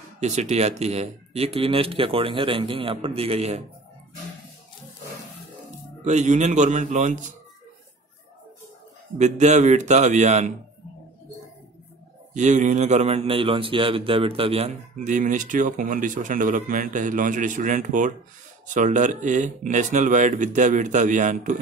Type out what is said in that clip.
ये सिटी आती है। ये क्लीनेस्ट के अकॉर्डिंग है, रैंकिंग यहाँ पर दी गई है। तो union government launch Vidya Virta Abhiyan, ये यूनियन गवर्नमेंट ने लॉन्च किया है Vidya Virta Abhiyan. The Ministry of Human Resource and Development has launched student for shoulder a national wide Vidya Virta Abhiyan to।